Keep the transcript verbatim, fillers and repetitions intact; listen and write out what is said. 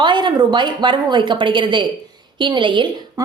ஆயிரம் ரூபாய் வரவு வைக்கப்படுகிறது. இந்நிலையில்.